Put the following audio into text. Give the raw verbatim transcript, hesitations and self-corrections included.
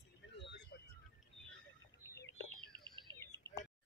സിനിമയിൽ ഓൾറെഡി പഠിച്ചിട്ടുണ്ട്.